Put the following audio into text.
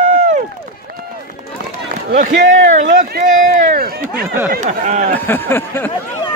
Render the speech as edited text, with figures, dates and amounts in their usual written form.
Look here, look here!